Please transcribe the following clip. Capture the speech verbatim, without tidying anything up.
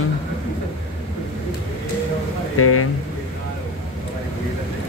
Ten.